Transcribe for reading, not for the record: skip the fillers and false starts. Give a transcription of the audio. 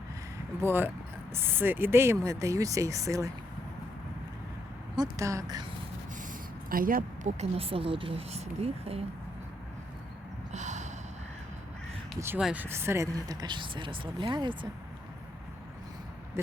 Бо з ідеями даються і сили. Отак. А я поки насолоджуюсь, дихаю. Відчуваю, що всередині така, що все розслабляється.